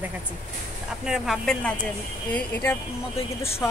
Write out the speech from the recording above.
দেখাচ্ছি। আপনারা ভাববেন না যে এটার মতোই কিন্তু সব।